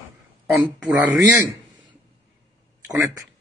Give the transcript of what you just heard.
On ne pourra rien connaître.